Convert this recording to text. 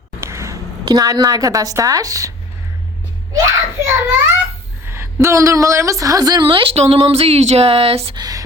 Günaydın arkadaşlar. Ne yapıyoruz? Dondurmalarımız hazırmış. Dondurmamızı yiyeceğiz.